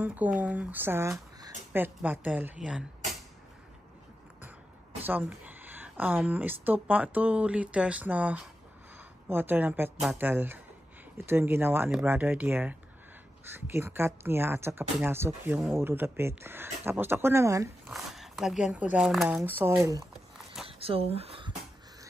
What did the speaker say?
Kung sa pet bottle, yan. So, it's 2 liters na water ng pet bottle. Ito yung ginawa ni Brother Dear. Kinkat niya at saka pinasok yung ulo dapit. Tapos ako naman, lagyan ko daw ng soil. So,